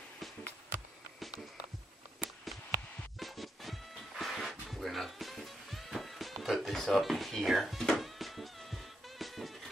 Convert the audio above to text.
We're gonna put this up here.